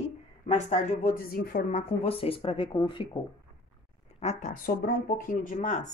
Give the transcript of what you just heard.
Mais tarde eu vou desenformar com vocês pra ver como ficou. Ah, tá. Sobrou um pouquinho de massa.